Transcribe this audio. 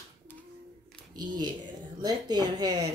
Yeah, let them have.